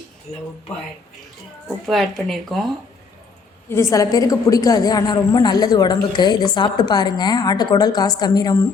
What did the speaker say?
உப்பு ஆட் பண்ணியிருக்கோம். இது சில பேருக்கு பிடிக்காது, ஆனால் ரொம்ப நல்லது உடம்புக்கு. இதை சாப்பிட்டு பாருங்கள். ஆட்டுக்குடல் காசு கம்மி.